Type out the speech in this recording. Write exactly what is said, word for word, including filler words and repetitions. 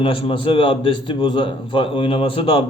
Oynaşması ve abdesti boza, oynaması da.